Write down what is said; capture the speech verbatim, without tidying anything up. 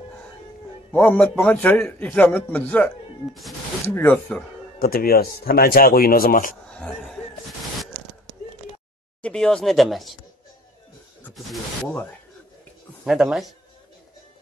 Muhammed bana çay ikram etmediyse kıtı biliyorsun. Kıtı biliyoruz. Hemen çay koyun o zaman. Kıtı biliyoruz ne demek? Kıtı biliyoruz kolay. Ne demek?